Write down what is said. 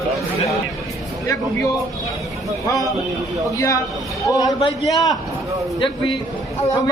1 રૂપિયો, 6, 11, 16, ભાઈ ગયા. 21, 26.